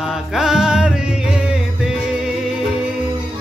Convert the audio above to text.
आकार येते.